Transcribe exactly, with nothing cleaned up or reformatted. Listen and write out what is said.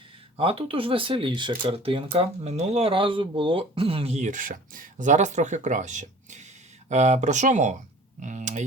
А тут уж веселіша картинка. Минулого разу було гірше. Зараз трохи краще. Е, про що мова? М,